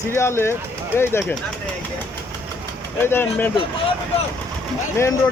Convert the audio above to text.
সিরিয়ালে এই দেখেন, এই দেখেন মেন রোড।